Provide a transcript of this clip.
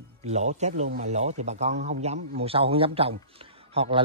Lỗ chết luôn, mà lỗ thì bà con không dám, mùa sau không dám trồng, hoặc là.